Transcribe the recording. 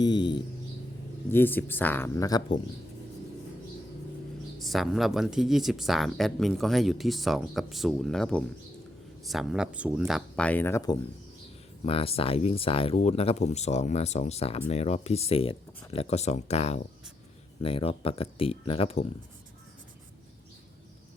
23 นะครับผม สำหรับวันที่ 23 แอดมินก็ให้อยู่ที่ 2 กับ 0 นะครับผม สำหรับ 0 ดับไปนะครับผม มาสายวิ่งสายรูดนะครับผม 2 มา 2 3 ในรอบพิเศษ และก็ 29 ในรอบปกตินะครับผม